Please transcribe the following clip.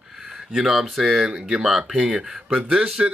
You know what I'm saying? And give my opinion. But this shit